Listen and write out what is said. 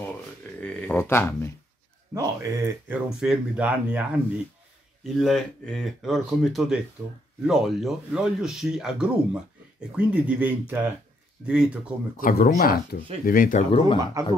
Rotami. No, erano fermi da anni e anni. Allora, come ti ho detto, l'olio si aggruma e quindi diventa come agrumato, sì, diventa agrumato.